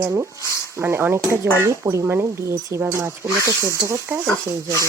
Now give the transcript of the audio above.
আমি মানে অনেকটা জলই পরিমাণে দিয়েছি। এবার মাছগুলো তো সেদ্ধ করতে হবে, সেই জন্য।